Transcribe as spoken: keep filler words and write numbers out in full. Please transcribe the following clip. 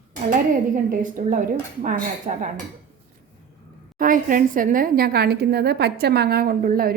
വളരെയധികം ടേസ്റ്റുള്ള ഒരു മാങ്ങ അച്ചാറാണ്. ഹായ് ഫ്രണ്ട്സ്, എന്ന് ഞാൻ കാണിക്കുന്നത് പച്ച മാങ്ങ കൊണ്ടുള്ള ഒരു